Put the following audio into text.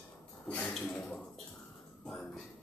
We need to move out. And